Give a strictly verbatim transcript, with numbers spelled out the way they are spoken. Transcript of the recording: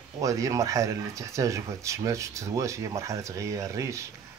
وهذه هي المرحلة اللي تحتاج فيها التشمات والتدواش، هي مرحلة غيار الريش.